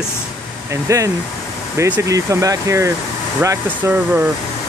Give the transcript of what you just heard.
And then basically you come back here, rack the server.